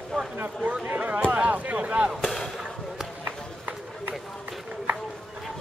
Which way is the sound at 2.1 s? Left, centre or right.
Centre.